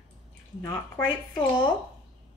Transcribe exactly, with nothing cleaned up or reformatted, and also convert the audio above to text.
Not quite full.